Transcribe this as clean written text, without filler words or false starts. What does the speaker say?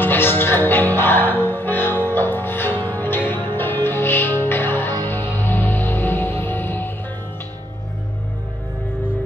Ist für immer und für die Ewigkeit.